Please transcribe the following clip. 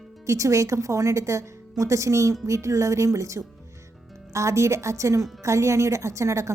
കിച്ചു വേഗം ഫോണെടുത്ത് മുത്തച്ഛനെയും വീട്ടിലുള്ളവരെയും വിളിച്ചു. ആദിയുടെ അച്ഛനും കല്യാണിയുടെ അച്ഛനടക്കം.